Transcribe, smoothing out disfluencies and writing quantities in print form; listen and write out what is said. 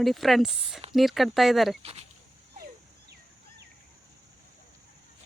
ನೋಡಿ ಫ್ರೆಂಡ್ಸ್, ನೀರು ಕಟ್ತಾ ಇದ್ದಾರೆ.